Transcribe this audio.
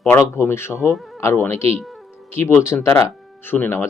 পরাগ ভৌমিক সহ আরও অনেকেই। কি বলছেন তারা, শুনে নেওয়া।